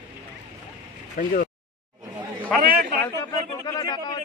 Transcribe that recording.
Thank you.